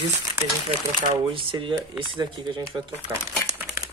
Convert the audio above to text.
Disco que a gente vai trocar hoje seria esse daqui que a gente vai trocar.